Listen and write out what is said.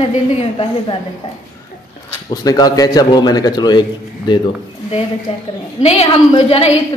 जिंदगी में पहली बार देखा है। उसने कहा केचप हो, मैंने कहा चलो एक दे दो। दे दो, चेक करें। नहीं, हम जो है ना ईद।